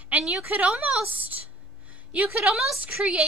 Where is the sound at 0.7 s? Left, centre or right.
Centre.